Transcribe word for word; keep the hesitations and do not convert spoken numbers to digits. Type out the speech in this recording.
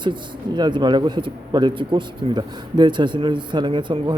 하지 말라고 해주, 말해주고 싶습니다. 내 자신을 사랑해 성공할.